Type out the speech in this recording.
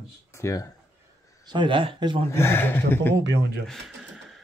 Yeah. Say that. There's one behind you. They're all behind you.